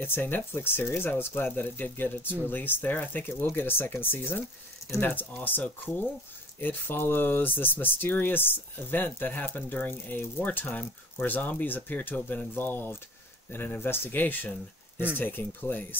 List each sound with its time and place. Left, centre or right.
0.0 s speech: left
5.4 s speech: left